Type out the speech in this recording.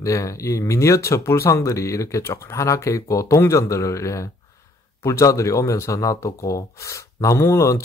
이 미니어처 불상들이 이렇게 조그만하게 있고 동전들을 불자들이 오면서 놔뒀고, 나무는.